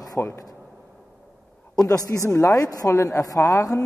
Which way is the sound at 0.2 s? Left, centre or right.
Left.